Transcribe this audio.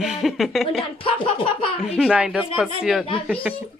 Und dann Papa, Papa. Nein, das passiert nicht.